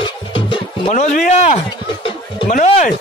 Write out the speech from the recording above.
मनोज भैया, मनोज।